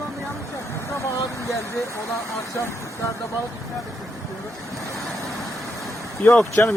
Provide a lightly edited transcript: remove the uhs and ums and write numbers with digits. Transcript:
Yanlış yapıyoruz ama abim geldi. Ona akşam iftarda balık ikram etmek istiyoruz. Yok canım.